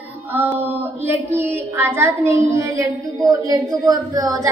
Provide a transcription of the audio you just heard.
लड़की आज़ाद नहीं है, लड़कियों को।